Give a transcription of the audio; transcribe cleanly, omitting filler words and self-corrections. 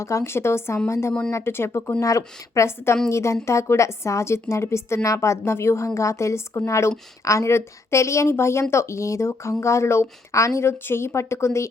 ఆకాంక్షతో సంబంధం ఉన్నట్టు చెప్పుకున్నారు. ప్రస్తుతం ఇదంతా కూడా సాజిద్ నడిపిస్తున్న పద్మవ్యూహంగా తెలుసుకున్నాడు అనిరుద్. తెలియని భయంతో ఏదో కంగారులో అనిరుద్ చెయ్యి పట్టుకుంది.